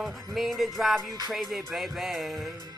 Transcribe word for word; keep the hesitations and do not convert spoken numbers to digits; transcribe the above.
Mean to drive you crazy, baby.